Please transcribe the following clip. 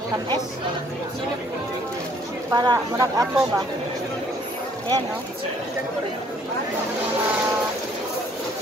Tamis. Para murag ako ba? Ayan, oh. Mga